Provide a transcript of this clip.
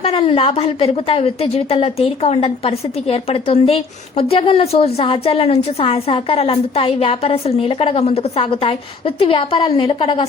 వ్యాపారాలు లాభాలు పెరుగుతాయి. వృత్తి జీవితంలో తీరిక ఉండని పరిస్థితికి ఏర్పడుతుంది. ఉద్యోగంలో సహచరుల నుంచి సహాయ సహకారాలు అందుతాయి. వ్యాపారస్తులు నిలకడగా ముందుకు సాగుతాయి. వృత్తి వ్యాపారాలు నిలకడగా.